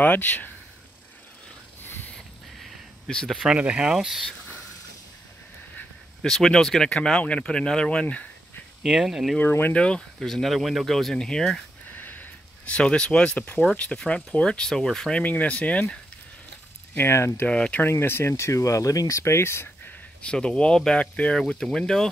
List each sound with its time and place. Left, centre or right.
0.0 s speech: left
3.3 s speech: centre
6.2 s speech: centre
8.8 s speech: centre
9.5 s speech: left
9.8 s speech: centre
11.9 s sniff: left
12.7 s speech: centre
15.2 s speech: left
16.9 s speech: left
17.5 s speech: left
17.8 s speech: left
20.2 s speech: centre